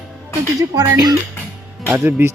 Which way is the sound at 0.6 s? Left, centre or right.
Right.